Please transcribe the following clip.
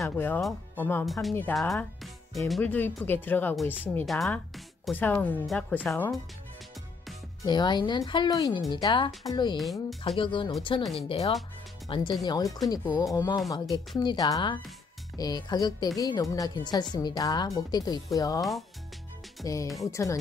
하고요. 어마어마합니다. 네, 물도 이쁘게 들어가고 있습니다. 고사홍입니다. 고사홍. 네, 와인은 할로윈입니다. 할로윈 가격은 5,000원인데요. 완전히 얼큰이고 어마어마하게 큽니다. 네, 가격 대비 너무나 괜찮습니다. 목대도 있고요. 네, 5,000원.